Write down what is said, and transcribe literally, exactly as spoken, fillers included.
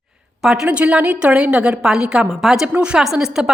પાટણ જિલ્લાની ત્રણેય નગરપાલિકામાં ભાજપનું શાસન સ્થપાય.